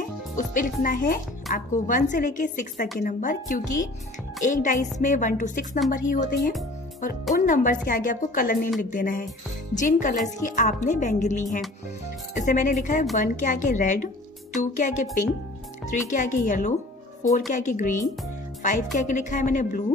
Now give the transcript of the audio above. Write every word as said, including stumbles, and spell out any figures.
उस पर लिखना है आपको वन से लेके सिक्स तक के नंबर, क्योंकि एक डाइस में one two six number ही होते हैं। और उन नंबर्स के आगे आपको कलर नेम लिख देना है जिन कलर्स की आपने बैंगल ली है। जैसे मैंने लिखा है वन के आगे रेड, टू के आगे पिंक, थ्री के आगे येलो, फोर के आगे ग्रीन, फाइव के आगे लिखा है मैंने ब्लू।